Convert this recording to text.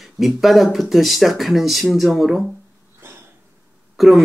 밑바닥부터 시작하는 심정으로. 그럼.